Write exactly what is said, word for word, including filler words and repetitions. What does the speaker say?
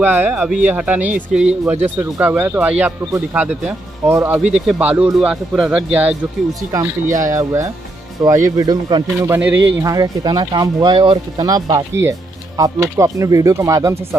हुआ है, अभी ये हटा नहीं, इसकी वजह से रुका हुआ है। तो आइए आप लोग को दिखा देते हैं। और अभी देखिए बालू वालू आके पूरा रख गया है, जो कि उसी काम के लिए आया हुआ है। तो आइए वीडियो में कंटिन्यू बने रहिए। यहाँ का कितना काम हुआ है और कितना बाकी है आप लोग को अपने वीडियो के माध्यम से सब।